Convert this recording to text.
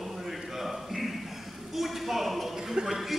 Úgy hallottuk, hogy